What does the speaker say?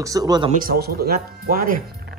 Thực sự luôn, dòng mic 6 số tự ngắt quá đẹp.